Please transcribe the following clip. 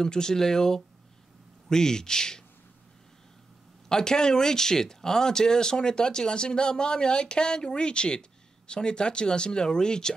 좀 주실래요? Reach. I can't reach it. 아, 제 손에 닿지가 않습니다. Mommy, I can't reach it. 손이 닿지가 않습니다. Reach.